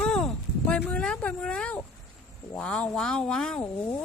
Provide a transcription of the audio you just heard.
ปล่อยมือแล้วปล่อยมือแล้ว ว้าวว้าวว้าวโอ้